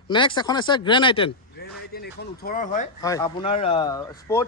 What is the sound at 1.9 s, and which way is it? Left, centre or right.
Speech, left.